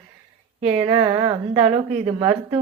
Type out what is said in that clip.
ஏன்னா அந்த அளவுக்கு இது மருத்துவ.